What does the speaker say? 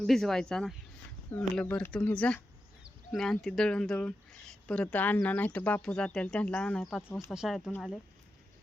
भिजवायचा ना. म्हणलं बरं तुम्ही जा, मी आणते दळण दळून. परत अण्णा नाही तर बापू जातील त्यांना आणाय 5 वाजता शाळेतून आले.